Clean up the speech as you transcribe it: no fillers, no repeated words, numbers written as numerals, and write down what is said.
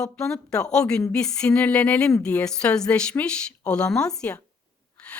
Toplanıp da o gün biz sinirlenelim diye sözleşmiş olamaz ya.